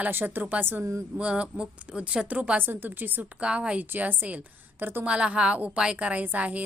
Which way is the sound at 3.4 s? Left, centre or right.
Centre.